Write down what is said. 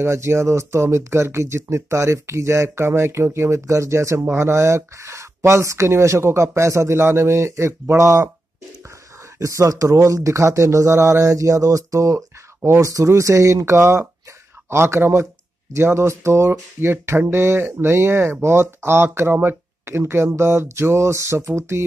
जी हाँ दोस्तों, अमित गर्ग की जितनी तारीफ की जाए कम है, क्योंकि अमित गर्ग जैसे महानायक पल्स के निवेशकों का पैसा दिलाने में एक बड़ा इस वक्त रोल दिखाते नजर आ रहे हैं। जी हाँ दोस्तों, और शुरू से ही इनका आक्रामक, जी हाँ दोस्तों, ये ठंडे नहीं है, बहुत आक्रामक इनके अंदर जो सपूती।